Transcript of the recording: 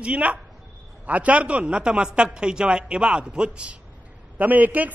આચાર તો નતમસ્તક થઈ જવાય એવા અદ્ભુત છે. તમે એક એક